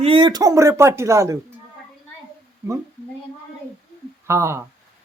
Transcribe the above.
ही ठोंबरे पाटील आलं मग. हा.